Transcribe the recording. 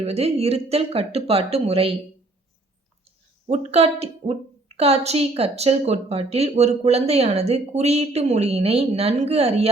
இருத்தல் கட்டுப்பாட்டு முறை. உட்காட்சி கற்றல் கோட்பாட்டில் ஒரு குழந்தையானது குறியீட்டு மொழியினை நன்கு.